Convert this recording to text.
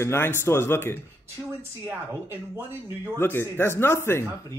9 stores, look it. 2 in Seattle and 1 in New York City. Look it, that's nothing.